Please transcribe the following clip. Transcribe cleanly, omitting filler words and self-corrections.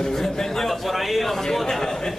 Por ahí la mascota.